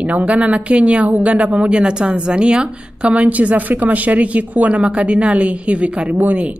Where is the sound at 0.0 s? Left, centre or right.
Right.